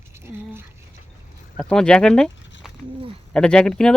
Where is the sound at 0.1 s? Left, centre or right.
Centre.